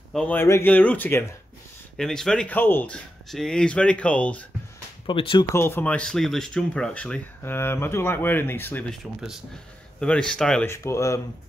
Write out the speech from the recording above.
On my regular route again, and it's very cold. It is very cold. Probably too cold for my sleeveless jumper actually. I do like wearing these sleeveless jumpers. They're very stylish, but